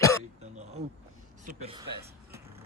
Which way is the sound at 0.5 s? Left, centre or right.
Right.